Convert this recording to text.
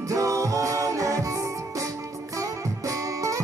Donuts.